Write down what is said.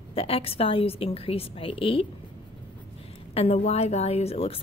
The x values increase by 8, and the y values, it looks